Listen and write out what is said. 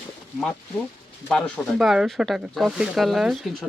মাত্র 1200 টাকা। 1200 টাকা, কফি কালার।